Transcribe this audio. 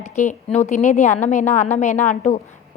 నువ్వు తినేది అన్నమేనా అన్నమేనా అంటూ.